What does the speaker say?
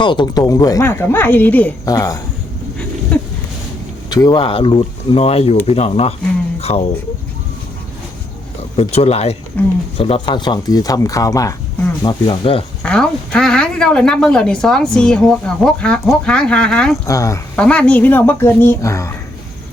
เข้าตรงๆด้วย มาก็มาอีหลีดิ ถือว่าหลุดน้อยอยู่พี่น้องเนาะ อืม เข้าเป็นส่วนหลาย อืม สำหรับทางช่องที่ทำข่าวมา อืม เนาะพี่น้องเด้อ เอาหาหางคือเก่าเลยนับเบิ่งแล้วนี่2 4 6อ่ะ6หาง6หาง5หาง ประมาณนี้พี่น้องบ่เกินนี้ อ่า